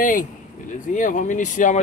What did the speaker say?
Belezinha? Vamos iniciar mais.